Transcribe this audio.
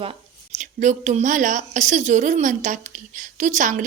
लोक तुम्हाला असं जरूर म्हणतात की तू चांगलं.